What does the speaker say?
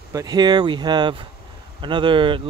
But here we have another